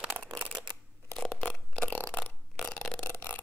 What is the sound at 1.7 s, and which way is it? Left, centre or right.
Burping, left.